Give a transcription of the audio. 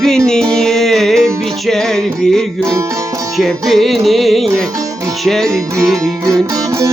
Kefini biçer bir gün, kefini biçer bir gün.